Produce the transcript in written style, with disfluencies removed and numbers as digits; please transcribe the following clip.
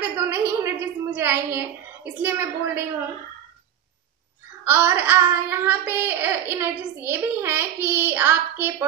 दोनों ही एनर्जीज मुझे आई हैं, इसलिए मैं बोल रही हूँ। और यहाँ पे एनर्जीज ये भी हैं कि आपके।